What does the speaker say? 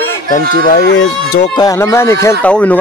कंची भाई, ये जो का है ना, मैं नहीं खेलता हूँ।